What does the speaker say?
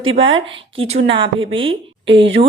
কিছু না ভেবেই এই।